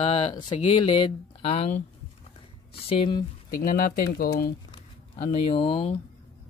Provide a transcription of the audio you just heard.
Sa gilid ang SIM. Tignan natin kung ano yung